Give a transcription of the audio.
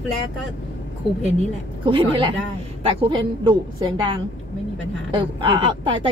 แรกก็ครูเพนนี่แหละ ครูเพนนี่แหละ สอนได้ แต่ครูเพนดุเสียงดัง ไม่มีปัญหา เออแต่